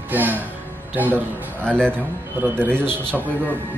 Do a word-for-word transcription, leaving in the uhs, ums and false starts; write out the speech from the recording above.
त्यहाँ टेन्डर हालेका थियौँ र धेरैजसो सबैको।